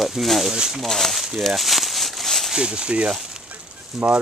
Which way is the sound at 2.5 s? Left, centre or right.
Centre.